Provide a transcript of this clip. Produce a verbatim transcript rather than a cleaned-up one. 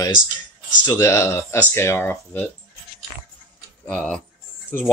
Anyways, still the uh, S K R off of it. Uh, this is